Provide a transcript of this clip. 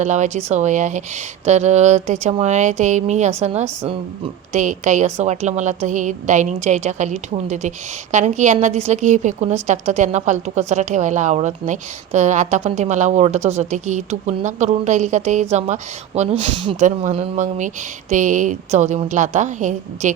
लावायची सवय आहे. तर त्याच्यामुळे ते मी असं ना ते काही असं वाटलं मला तर हे डायनिंगच्या याच्याखाली ठेवून देते, कारण की यांना दिसलं की हे फेकूनच टाकतात, त्यांना फालतू कचरा ठेवायला आवडत नाही. तर आता पण ते मला ओरडतच होते की तू पुन्हा करून राहिली का ते जमा म्हणून. तर म्हणून मग मी ते जाऊ दे म्हटलं, आता हे जे.